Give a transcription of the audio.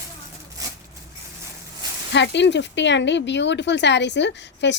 1350 అండి. బ్యూటిఫుల్ శారీస్.